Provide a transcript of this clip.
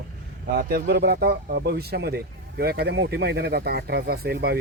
त्याचबरोबर आता भविष्यामध्ये किंवा एखाद्या मोठी मैदानात आता 18चा असेल, 22.